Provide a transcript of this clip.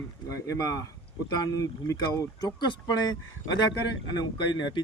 એમાં પોતાની ભૂમિકાઓ ચોક્કસપણે અદા કરે અને હું કહીને હટી.